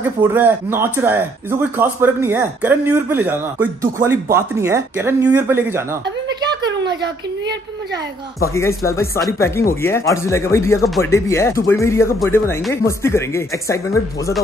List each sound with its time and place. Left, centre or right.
0.2 s speech: centre
6.2 s a sound: centre
8.4 s speech: centre